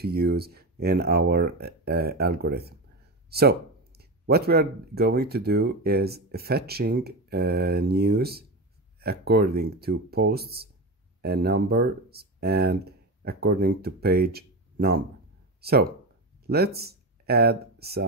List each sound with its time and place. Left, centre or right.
0.0 s speech: right